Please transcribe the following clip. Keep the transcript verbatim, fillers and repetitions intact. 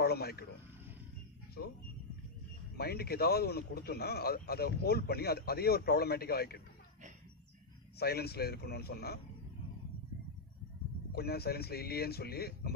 Problem ஆக்கிடும். So மைண்டுக்கு ஏதாவது ஒன்று கொடுத்தோன்னா அது அதை ஹோல்ட் பண்ணி அது அதையே ஒரு ப்ராப்ளமேட்டிக்காக ஆக்கிடுது. சைலன்ஸில் இருக்கணும்னு சொன்னால் கொஞ்ச நேரம் சைலன்ஸில் இல்லையேன்னு சொல்லி நம்ம.